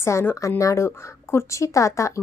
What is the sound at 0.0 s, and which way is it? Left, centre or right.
A woman's voice, left.